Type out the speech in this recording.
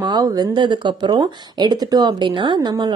மாவு வெந்ததுக்கப்புறம் எடுத்துட்டோம் அப்படின்னா நம்ம.